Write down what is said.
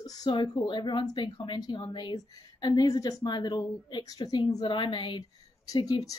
So cool. Everyone's been commenting on these, and these are just my little extra things that I made to give.